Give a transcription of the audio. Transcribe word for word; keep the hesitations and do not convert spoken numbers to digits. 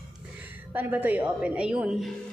Paano ba ito i-open? Ayun.